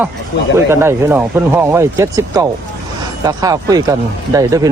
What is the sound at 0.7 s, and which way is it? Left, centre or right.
Speech, centre.